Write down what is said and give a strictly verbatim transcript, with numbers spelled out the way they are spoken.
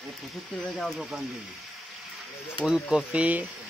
ফুলকপি।